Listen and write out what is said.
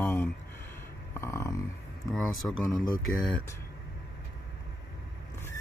We're also going to look at